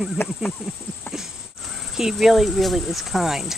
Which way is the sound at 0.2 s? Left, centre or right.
Left.